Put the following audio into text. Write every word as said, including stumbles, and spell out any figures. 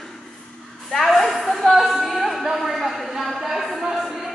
That was the most beautiful, don't worry about the jump. That was the most beautiful.